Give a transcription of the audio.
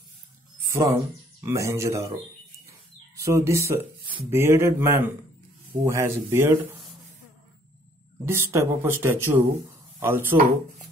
from Mohenjodaro. So this bearded man who has a beard, this type of a statue also.